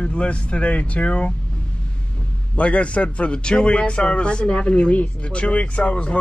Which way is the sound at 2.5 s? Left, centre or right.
Left.